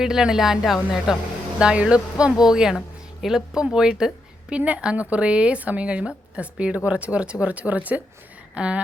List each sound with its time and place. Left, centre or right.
0.0 s a woman's voice: centre
1.5 s a woman's voice: centre